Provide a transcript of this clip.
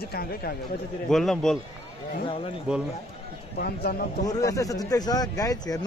कहाँ गयो, कहाँ गयो? बोल्न बोल बोल्न। पाँचजना। गोरु यस्तो यस्तो दुख्दैछ गाइज, हेर्नु।